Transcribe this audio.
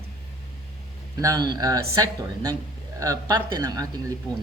Ng sector, ng parte ng ating lipunan.